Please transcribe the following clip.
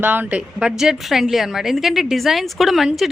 బాగుంటాయి, budget friendly అనమాట. ఎందుకంటే డిజైన్స్ కూడా మంచి.